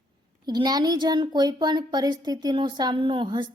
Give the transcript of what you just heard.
જ્ઞાનીજન કોઈ પણ પરિસ્થિતિનો સામનો.